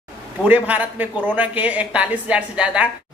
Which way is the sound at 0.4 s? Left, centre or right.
Right.